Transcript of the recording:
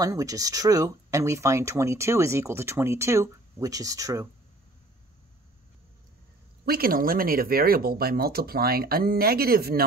Which is true, and we find 22 is equal to 22, which is true. We can eliminate a variable by multiplying a negative